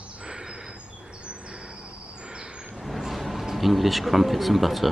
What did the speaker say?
English crumpets and butter.